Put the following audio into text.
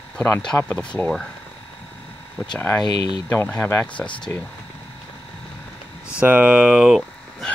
put on top of the floor, which I don't have access to. So.